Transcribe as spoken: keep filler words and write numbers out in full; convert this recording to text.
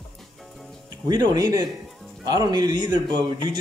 We don't eat it. I don't eat it either, but you just.